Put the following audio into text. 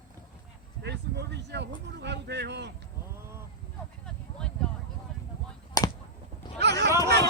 베이스 노리시야 홈으로 가도 돼, 형.